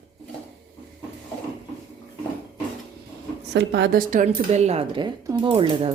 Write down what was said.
ಸ್ವಲ್ಪ ಆದಷ್ಟು ಅಂಟು ಬೆಲ್ಲ ಆದರೆ ತುಂಬ ಒಳ್ಳೆಯದಾಗುತ್ತೆ.